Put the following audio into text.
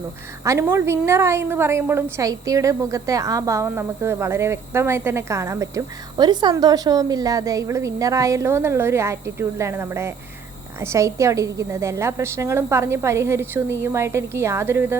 അനുമോൾ വിന്നറായി എന്ന് പറയുമ്പോഴും ശൈത്യയുടെ മുഖത്തെ ആ ഭാവം നമുക്ക് വളരെ വ്യക്തമായി തന്നെ കാണാൻ പറ്റും. ഒരു സന്തോഷവുമില്ലാതെ ഇവൾ വിന്നറായല്ലോ എന്നുള്ളൊരു ആറ്റിറ്റ്യൂഡിലാണ് നമ്മുടെ ശൈത്യ അവിടെ ഇരിക്കുന്നത്. എല്ലാ പ്രശ്നങ്ങളും പറഞ്ഞ് പരിഹരിച്ചു, നീയുമായിട്ട് എനിക്ക് യാതൊരുവിധ